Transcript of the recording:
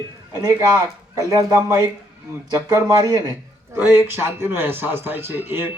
અને એક આ કલ્યાણધામમાં એક ચક્કર મારીએ ને તો એક શાંતિનો અહેસાસ થાય છે. એ.